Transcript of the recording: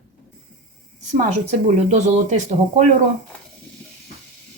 Смажу цибулю до золотистого кольору.